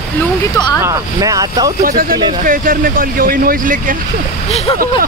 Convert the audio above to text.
लूंगी तो आ। हाँ, मैं आता हूँ तो छुट्टी लेना। पता चला उसको HR ने कॉल किया, वो इनवॉइस लेके।